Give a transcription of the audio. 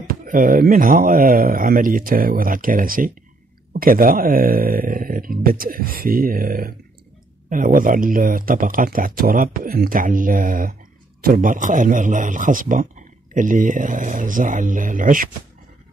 منها عملية وضع الكراسي وكذا البدء في وضع الطبقات تاع التراب نتاع التربة الخصبة اللي زرع العشب.